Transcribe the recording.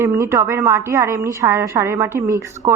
এমনি টবের মাটি আর এমনি সারের মাটি মিক্স করে।